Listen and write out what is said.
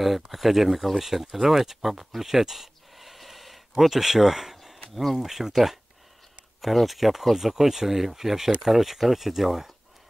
Академика Лысенко. Давайте, включайтесь. Вот и все. Ну, в общем-то, короткий обход закончен. Я все короче, короче делаю.